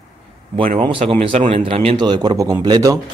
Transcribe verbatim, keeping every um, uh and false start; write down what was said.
Bueno, vamos a comenzar un entrenamiento de cuerpo completo.